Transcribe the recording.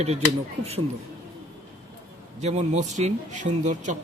জন্য খুব সুন্দর, যেমন মসৃণ সুন্দর।